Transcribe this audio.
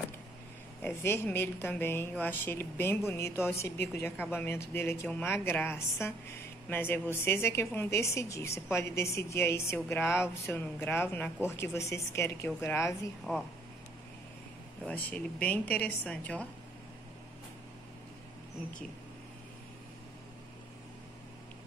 É vermelho também, eu achei ele bem bonito. Ó, esse bico de acabamento dele aqui é uma graça. Mas é vocês é que vão decidir. Você pode decidir aí se eu gravo, se eu não gravo, na cor que vocês querem que eu grave, ó. Eu achei ele bem interessante, ó. Aqui.